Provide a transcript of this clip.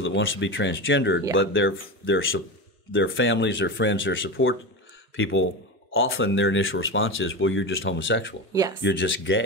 That wants to be transgendered, but their families, their friends, their support people, often their initial response is, well, you're just homosexual. Yes. You're just gay.